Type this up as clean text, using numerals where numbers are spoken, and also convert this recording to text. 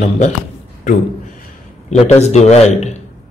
Number 2. Let us divide.